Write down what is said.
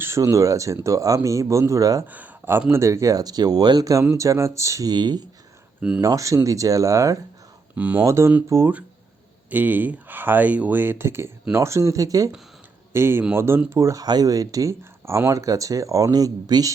সুন্দর আছেন। তো আমি বন্ধুরা আপনাদেরকে আজকে welcome জানাচ্ছি নরসিংদী জেলার মদনপুর এই হাইওয়ে থেকে। নরসিংদী থেকে এই মদনপুর হাইওয়েটি আমার কাছে অনেক বেশি।